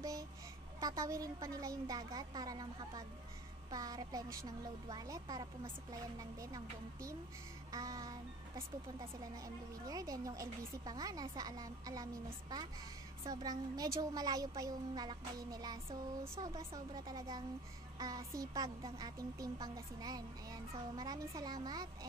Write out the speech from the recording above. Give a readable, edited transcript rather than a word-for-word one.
Tatawirin pa nila yung dagat para lang makapag pa-replenish ng load wallet para po masuplayan lang din ang buong team. Tapos pupunta sila ng M. Lhuillier. Then yung LBC pa nga, nasa Alaminos pa. Sobrang medyo malayo pa yung lalakbayin nila. So, sobra-sobra talagang sipag ng ating team Pangasinan. Ayan. So, maraming salamat.